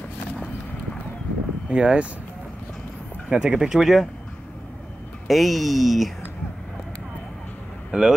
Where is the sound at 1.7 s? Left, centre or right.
Right.